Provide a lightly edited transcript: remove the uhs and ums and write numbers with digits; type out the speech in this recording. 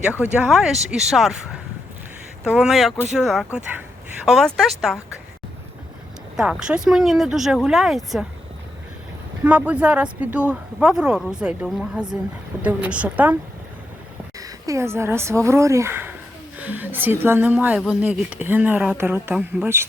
Як одягаєш і шарф, то воно якось отак от. А у вас теж так? Так, щось мені не дуже гуляється. Мабуть, зараз піду в Аврору, зайду в магазин, подивлюсь, що там. Я зараз в Аврорі. Світла немає, вони від генератору там, бачите.